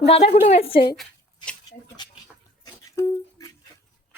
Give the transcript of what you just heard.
গাধা কুটুম এসছে।